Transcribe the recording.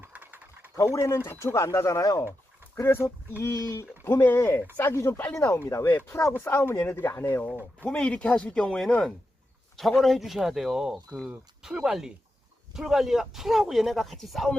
겨울에는 잡초가 안 나잖아요. 그래서 이 봄에 싹이 좀 빨리 나옵니다. 왜? 풀하고 싸움을 얘네들이 안 해요. 봄에 이렇게 하실 경우에는 저거를 해주셔야 돼요. 그 풀 관리. 풀 관리가 풀하고 얘네가 같이 싸우면.